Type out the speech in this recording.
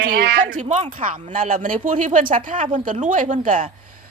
คนสิมองข้ามนะ แล้วบัดนี้ผู้ที่เพิ่นศรัทธาเพิ่นก็รวย เพิ่นก็